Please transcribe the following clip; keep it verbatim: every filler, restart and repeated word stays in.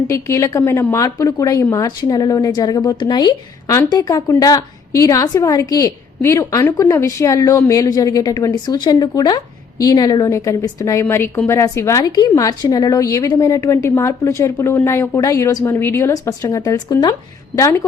కీలకమైన మార్పులు కూడా ఈ మార్చి నెలలోనే జరగబోతున్నాయి. అంతేకాకుండా ఈ రాశి వారికి వీరు అనుకున్న విషయాల్లో మేలు జరిగేటటువంటి సూచనలు కూడా ఈ నెలలోనే కనిపిస్తున్నాయి. మరి కుంభరాశి వారికి మార్చి నెలలో ఏ విధమైనటువంటి మార్పులు చేర్పులు ఉన్నాయో కూడా ఈ రోజు మన వీడియోలో స్పష్టంగా తెలుసుకుందాం. దానికోసం.